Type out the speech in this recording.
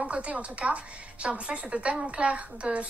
Mon côté en tout cas, j'ai l'impression que c'était tellement clair de